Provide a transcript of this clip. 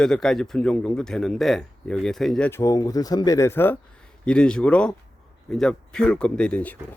8가지 품종 정도 되는데 여기에서 이제 좋은 것을 선별해서 이런 식으로 이제 피울 겁니다. 이런 식으로.